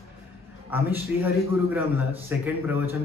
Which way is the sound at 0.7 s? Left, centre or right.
Centre.